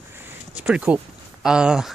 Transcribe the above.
It's pretty cool.